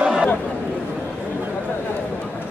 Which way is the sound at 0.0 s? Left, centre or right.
Centre.